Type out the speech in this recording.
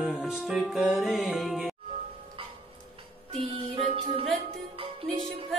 नष्ट करेंगे। तीर्थ व्रत निष्फल।